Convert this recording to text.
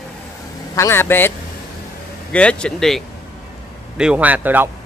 Thắng ABS, ghế chỉnh điện, điều hòa tự động.